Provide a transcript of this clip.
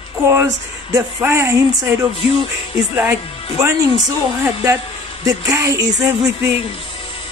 Because the fire inside of you is like burning so hard that the guy is everything.